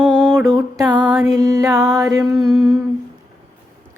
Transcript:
ൂട്ടാനില്ലാരും.